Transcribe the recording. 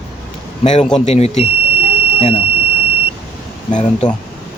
Mayroong continuity. Yan o. Meron to.